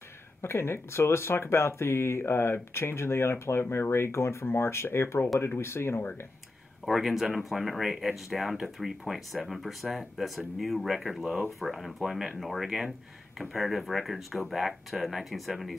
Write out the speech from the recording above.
Okay, Nick, so let's talk about the change in the unemployment rate going from March to April. What did we see in Oregon? Oregon's unemployment rate edged down to 3.7%. That's a new record low for unemployment in Oregon. Comparative records go back to 1976.